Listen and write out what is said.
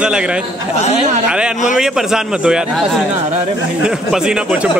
लग रहा है। अरे अनमोल भैया परेशान मत हो यार, पसीना आ रहा है। अरे भाई पसीना पोछो।